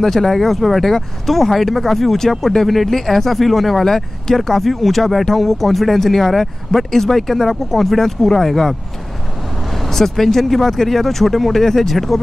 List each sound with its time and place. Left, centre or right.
0.0 s speech: centre
3.8 s speech: centre
9.7 s speech: centre